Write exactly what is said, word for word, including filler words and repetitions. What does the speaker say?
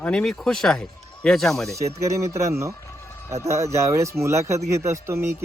आणि मी खुश आहे याच्यामध्ये. शेतकरी मित्रांनो, आता ज्यावेळेस मुलाखत घेत असतो मी.